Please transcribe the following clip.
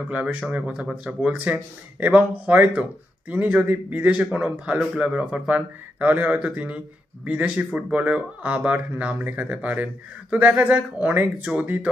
ক্লাবের সঙ্গে কথাবার্তা বলছে এবং হয়তো তিনি যদি বিদেশে কোনো ভালো ক্লাবের অফার পান তাহলে হয়তো তিনি বিদেশি ফুটবলেও আবার নাম লেখাতে পারেন। তো দেখা যাক, অনেক যদি।